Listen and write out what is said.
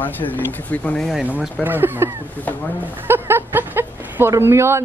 Manches, bien que fui con ella y no me espera, no, porque es el baño. Por mión.